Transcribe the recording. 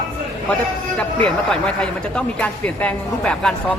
พอจะเปลี่ยนมาต่อยมวยไทยมันจะต้องมีการเปลี่ยนแปลงรูปแบบการซ้อม